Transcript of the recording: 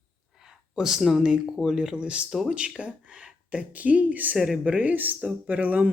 Основний колір листочка такий серебристо-перламутровий.